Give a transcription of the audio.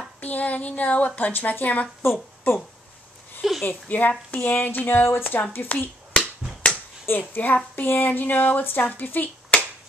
Happy and you know it, punch my camera. Boom, boom. If you're happy and you know it, stomp your feet. If you're happy and you know it, stomp your feet.